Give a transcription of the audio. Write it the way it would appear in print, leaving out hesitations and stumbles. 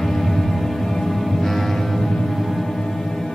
(no speech)